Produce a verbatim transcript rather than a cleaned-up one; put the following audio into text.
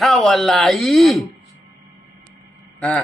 เข้าอะไร อ่า